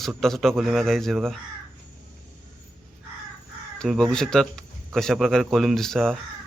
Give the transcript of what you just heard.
सुट्टा सुट्टा कोलिम आहे गाईज. हे बघा, तुम्ही बघू शकतात कशा प्रकारे कोलिम दिसतो हा.